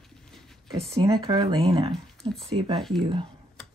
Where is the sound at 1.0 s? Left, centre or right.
Centre.